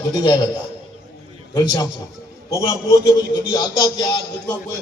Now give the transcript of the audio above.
ગઢવી આવ્યા હતા ઘનશ્યામપુર. પ્રોગ્રામ પૂરો થયો પછી ગઢવી હાલતા થયા, વચમાં કોઈ.